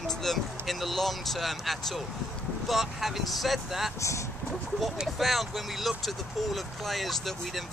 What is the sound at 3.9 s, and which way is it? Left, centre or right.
Speech, left.